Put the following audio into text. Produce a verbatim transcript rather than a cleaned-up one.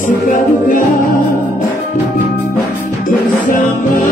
Suka duka bersama.